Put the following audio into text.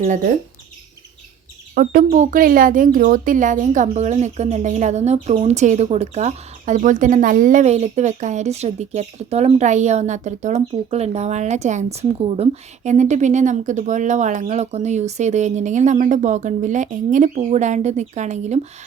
ഉള്ളത്. ഒട്ടും പൂക്കളില്ലാതെയും ഗ്രോത്ത് ഇല്ലാതെയും കമ്പുകൾ നിൽക്കുന്നുണ്ടെങ്കിൽ അതൊന്ന് പ്രൂൺ ചെയ്ത് കൊടുക്കുക. അതുപോലെ തന്നെ നല്ല വെയിലത്ത് വെക്കാനായിട്ട് ശ്രദ്ധിക്കുക. എത്രത്തോളം ഡ്രൈ ആവുന്ന അത്രത്തോളം പൂക്കൾ ഉണ്ടാവാനുള്ള ചാൻസും കൂടും. എന്നിട്ട് പിന്നെ നമുക്കിതുപോലുള്ള വളങ്ങളൊക്കെ ഒന്ന് യൂസ് ചെയ്ത് കഴിഞ്ഞിട്ടുണ്ടെങ്കിൽ നമ്മുടെ ബോഗൺവില്ല എങ്ങനെ പൂവിടാണ്ട് നിൽക്കുകയാണെങ്കിലും